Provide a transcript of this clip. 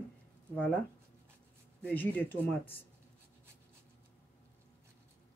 Voilà. Le jus de tomate.